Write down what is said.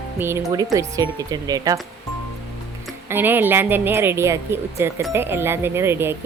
മീനും കൂടി പൊരിച്ചെടുത്തിട്ടുണ്ട് കേട്ടോ. അങ്ങനെ എല്ലാം തന്നെ റെഡിയാക്കി, ഉച്ചക്കത്തെ എല്ലാം തന്നെ റെഡിയാക്കി.